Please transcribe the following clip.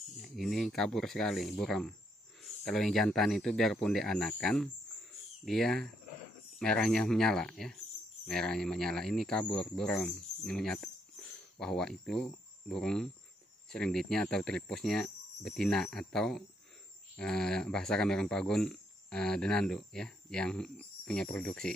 Ini kabur sekali, buram. Kalau yang jantan itu biarpun dianakan, dia merahnya menyala ya, merahnya menyala. Ini kabur, buram. Ini menyatakan bahwa itu burung serinditnya atau tripusnya betina atau bahasa kami orang Pagun denando ya, yang punya produksi.